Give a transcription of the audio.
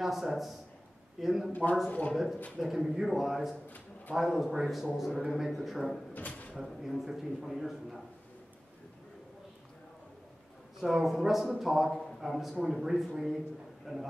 Assets in Mars orbit that can be utilized by those brave souls that are going to make the trip in 15, 20 years from now. So for the rest of the talk, I'm just going to briefly, in about